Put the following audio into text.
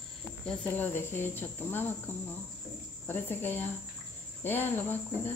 Ya se lo dejé hecho a tu mamá, como parece que ella lo va a cuidar.